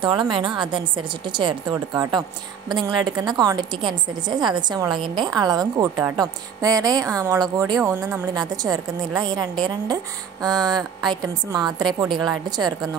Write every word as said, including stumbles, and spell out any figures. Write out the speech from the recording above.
എത്രത്തോളം വേണോ അതനുസരിച്ചിട്ട് ചേർത്ത് കൊടുക്കുക കേട്ടോ. അപ്പോൾ നിങ്ങളെടുക്കുന്ന ക്വാണ്ടിറ്റിക്ക് അനുസരിച്ച് ചതച്ച മുളകിന്റെ അളവും കൂട്ടുക കേട്ടോ. വേറെ മുളക് പൊടിയോ ഒന്നും നമ്മളിതിനകത്ത് ചേർക്കുന്നില്ല. ഈ രണ്ടേ രണ്ട് ഐറ്റംസ് മാത്രമേ പൊടികളായിട്ട് ചേർക്കുന്നുള്ളൂ.